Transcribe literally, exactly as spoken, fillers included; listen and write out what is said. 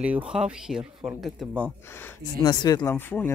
You have here, forget about. На светлом фоне.